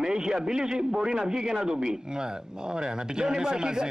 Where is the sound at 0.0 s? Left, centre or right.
Right.